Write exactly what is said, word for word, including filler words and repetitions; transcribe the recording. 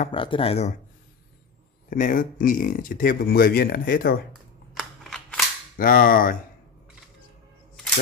Đã thế này rồi. Thế nên nghĩ chỉ thêm được mười viên nữa hết thôi. Rồi.